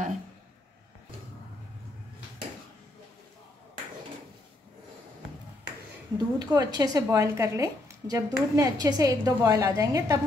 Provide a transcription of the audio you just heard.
दूध को अच्छे से बॉईल कर ले। जब दूध में अच्छे से एक दो बॉयल आ जाएंगे तब।